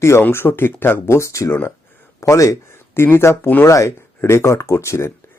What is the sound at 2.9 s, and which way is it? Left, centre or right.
Speech, left.